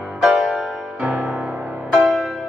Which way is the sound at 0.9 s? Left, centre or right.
Right.